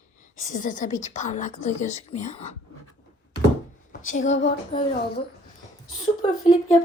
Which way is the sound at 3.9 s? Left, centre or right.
Left.